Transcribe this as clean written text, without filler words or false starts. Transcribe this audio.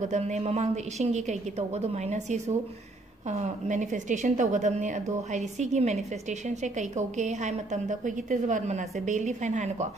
ꯇꯧꯒꯗꯕꯅꯦ। ꯃꯃꯥꯡꯗ ꯏꯁꯤꯡꯒꯤ ꯀꯩꯒꯤ ꯇꯧꯕ ꯑꯗꯨꯃꯥꯏꯅ ꯁꯤꯁꯨ ꯃꯦꯅꯤꯐꯦꯁꯇꯦꯁꯟ ꯇꯧꯒꯗꯕꯅꯦ। ꯑꯗꯣ ꯍꯥꯏꯗꯤ ꯁꯤꯒꯤ ꯃꯦꯅꯤꯐꯦꯁꯇꯦꯁꯟꯁꯦ ꯀꯩ ꯀꯧꯒꯦ ꯍꯥꯏ ꯃꯇꯝꯗ ꯑꯩꯈꯣꯏꯒꯤ ꯇꯦꯖꯕꯥꯠ ꯃꯅꯥꯁꯦ ꯕꯦ ꯂꯤꯐ ꯍꯥꯏꯅ ꯍꯥꯏꯅꯀꯣ।